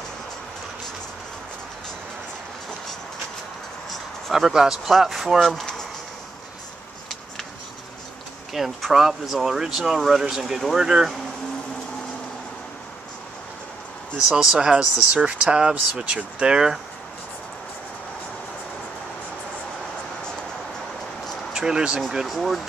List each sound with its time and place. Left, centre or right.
3.9 s speech: centre
5.4 s speech: centre
8.5 s speech: centre
14.1 s speech: centre
21.5 s speech: centre
22.1 s speech: centre